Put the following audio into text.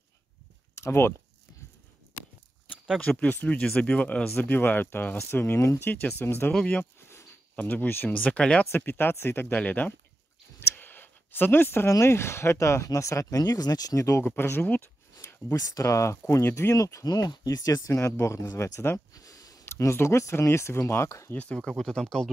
Вот. Также плюс люди забивают о своем иммунитете, о своем здоровье, там, допустим, закаляться, питаться и так далее, да. С одной стороны, это насрать на них, значит, недолго проживут, быстро кони двинут, ну, естественный отбор называется, да. Но с другой стороны, если вы маг, если вы какой-то там колдун,